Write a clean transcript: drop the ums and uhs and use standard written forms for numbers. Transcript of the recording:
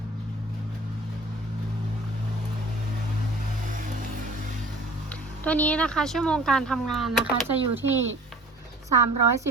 ตัวนี้นะคะชั่วโมงการทำงานนะคะจะอยู่ที่ 310